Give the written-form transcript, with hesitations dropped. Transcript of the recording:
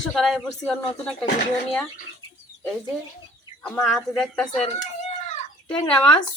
সকালে পড়ছি নতুন একটা ভিডিও নিয়ে। এই যে আমার হাতে দেখতেছেন ট্যাংরা মাছ।